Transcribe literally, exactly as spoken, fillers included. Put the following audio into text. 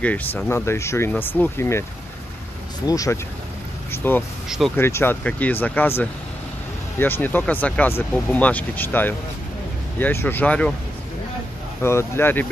Надо еще и на слух иметь, слушать, что, что кричат, какие заказы. Я ж не только заказы по бумажке читаю, я еще жарю для ребят.